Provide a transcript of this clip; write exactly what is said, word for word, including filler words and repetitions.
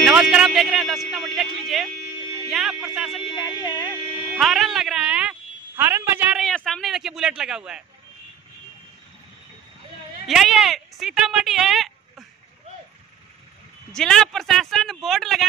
नमस्कार, आप देख रहे हैं the Sitamarhi. देख लीजिए, यहाँ प्रशासन की गाड़ी है, हॉर्न लग रहा है, हॉर्न बजा रहे हैं। सामने देखिए बुलेट लगा हुआ है। यही है सीतामढ़ी है, जिला प्रशासन बोर्ड लगा।